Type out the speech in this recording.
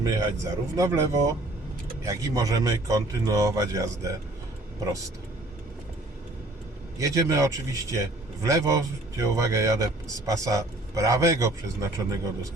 Jechać zarówno w lewo, jak i możemy kontynuować jazdę prosto. Jedziemy oczywiście w lewo, zwróćcie uwagę, jadę z pasa prawego przeznaczonego do